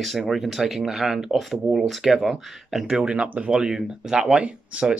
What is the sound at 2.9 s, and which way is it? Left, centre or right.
Speech, right.